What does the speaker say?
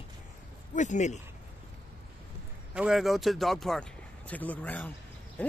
With Millie. I'm gonna go to the dog park, take a look around. And